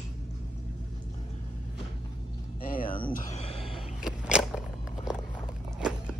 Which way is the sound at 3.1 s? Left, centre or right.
Left.